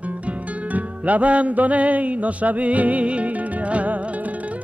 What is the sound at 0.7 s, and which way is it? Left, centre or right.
Music, right.